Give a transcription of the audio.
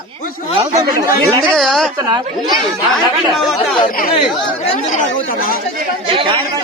ఎందుకయ్యా?